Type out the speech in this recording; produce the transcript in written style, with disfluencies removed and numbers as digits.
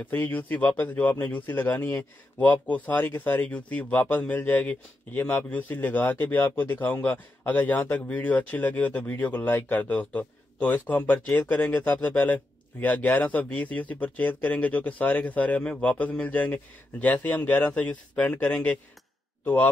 Free UC वापस जो आपने यूसी लगानी है वो आपको सारी की सारी यूसी वापस मिल जाएगी। ये मैं आप यूसी लगा के भी आपको दिखाऊंगा। अगर यहाँ तक वीडियो अच्छी लगी हो तो वीडियो को लाइक कर दो दोस्तों। तो इसको हम परचेज़ करेंगे सबसे पहले, या 1120 यूसी परचेज़ करेंगे जो कि सारे के सारे हमें वापस मिल जाएंगे। जैसे ही हम 1100 यूसी स्पेंड करेंगे तो आप।